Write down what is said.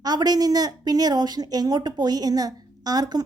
അവിടെ നിന്ന് പിന്നെ റോഷൻ എങ്ങോട്ട് പോയി എന്ന് ആർക്കും